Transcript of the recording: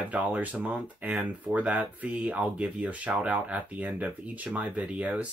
$5 a month, and for that fee, I'll give you a shout out at the end of each of my videos.